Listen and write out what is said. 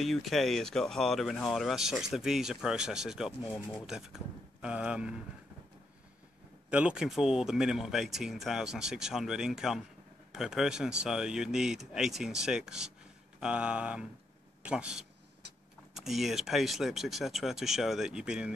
The UK has got harder and harder. As such, the visa process has got more and more difficult. They're looking for the minimum of 18,600 income per person, so you need 18,600 plus a year's pay slips, etc., to show that you've been in